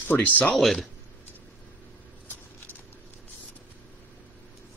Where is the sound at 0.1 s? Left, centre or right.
Left.